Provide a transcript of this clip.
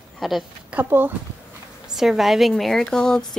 Had a couple surviving marigolds.